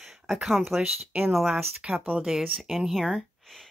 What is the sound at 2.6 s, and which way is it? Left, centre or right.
Speech, centre.